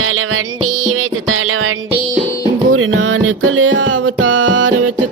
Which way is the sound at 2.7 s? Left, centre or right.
Right.